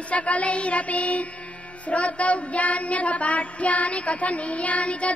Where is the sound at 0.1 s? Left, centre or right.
Left.